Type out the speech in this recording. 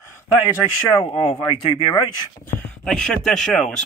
That is a shell of a dubia roach. They shed their shells.